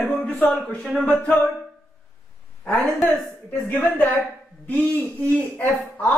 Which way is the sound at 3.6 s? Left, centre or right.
Left.